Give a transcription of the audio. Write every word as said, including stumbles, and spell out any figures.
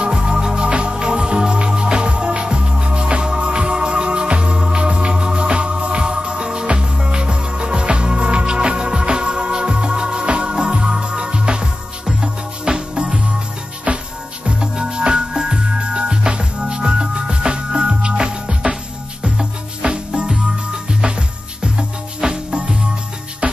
(no speech)